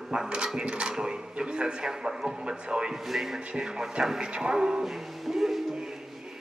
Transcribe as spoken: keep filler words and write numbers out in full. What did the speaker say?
បាត់មានតម្រុយយប់សែនស្ងាត់បាត់មុខមិនស្អុយលេងមិនឈ្នះមកចាំគេឆ្មាំ។